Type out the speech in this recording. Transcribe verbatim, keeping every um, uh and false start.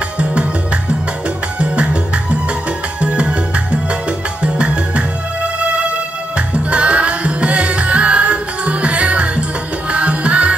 Twampenda Mtume wetu Muhammad.